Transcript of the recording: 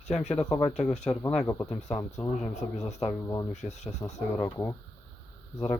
Chciałem się dochować czegoś czerwonego po tym samcu, żebym sobie zostawił, bo on już jest z 16 roku. Za rok.